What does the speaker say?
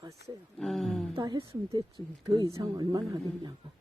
갔어요. 다 했으면 됐지. 더 이상 얼마나 하겠냐고.